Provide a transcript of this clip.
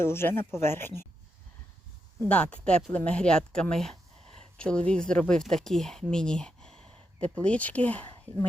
Вже на поверхні. Над теплими грядками чоловік зробив такі міні-теплички. Ми